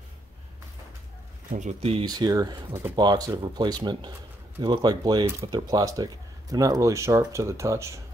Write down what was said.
Comes with these here, like a box of replacement. They look like blades, but they're plastic. They're not really sharp to the touch.